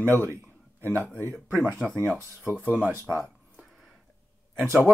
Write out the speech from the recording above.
Melody, and pretty much nothing else for the most part. And so what